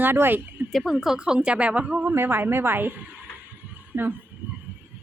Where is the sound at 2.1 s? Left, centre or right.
Right.